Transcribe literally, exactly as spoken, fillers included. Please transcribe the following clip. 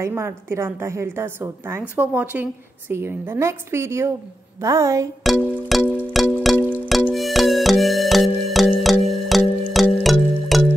ಮಾಡ್ತೀರಾ ಅಂತ ಹೇಳ್ತಾ, so thanks for watching. See you in the next video. Bye.